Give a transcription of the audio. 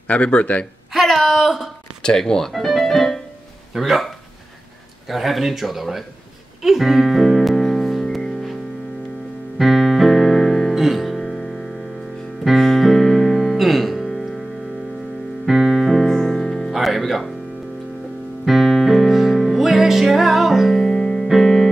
Happy birthday. Hello. Take one. Here we go. Gotta have an intro though, right? All right, here we go. Wish you.